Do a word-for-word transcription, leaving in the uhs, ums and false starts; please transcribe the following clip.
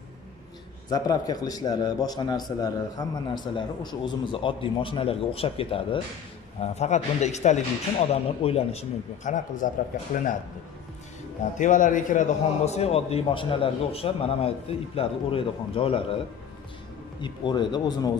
Заправка qilishlari, boshqa narsalari, hamma narsalari o'sha o'zimizni oddiy mashinalarga o'xshab ketadi. Faqat bunda ikkitaligi uchun odamlar o'ylanishi mumkin, qanaqa qilib заправка qilinadi deb. Tevalarga kiradigan bo'lsak, oddiy mashinalarga o'xshab mana bu yerda iplarni o'raydigan joylari, ip o'raydi o'zini o'zi.